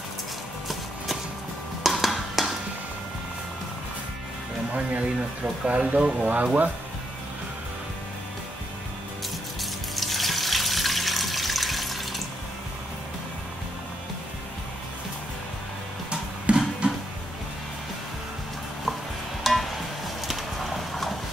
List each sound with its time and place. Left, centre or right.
1.8 s music: centre
4.7 s speech: right
5.8 s speech: right
6.2 s speech: right
9.6 s water tap: centre
16.5 s music: right
19.4 s music: centre
20.2 s horse: centre